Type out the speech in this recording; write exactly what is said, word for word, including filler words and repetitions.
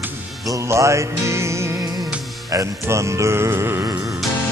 The lightning and thunder.